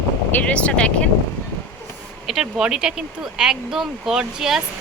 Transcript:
এই ড্রেসটা দেখেন, এটার বডিটা কিন্তু একদম গর্জিয়াস।